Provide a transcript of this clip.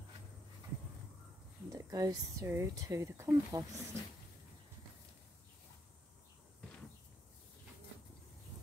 And it goes through to the compost.